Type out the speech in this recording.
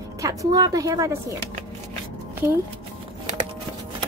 Caterpillar of the hair like this here. Okay.